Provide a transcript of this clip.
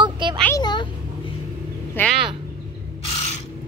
Kịp ấy nữa. Nè.